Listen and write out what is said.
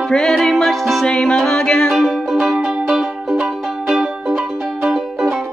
Pretty much the same again.